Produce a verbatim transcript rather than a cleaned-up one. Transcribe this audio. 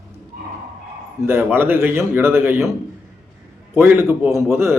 இந்த வலது கையும் இடது கையும் கோயிலுக்கு போகும்போது.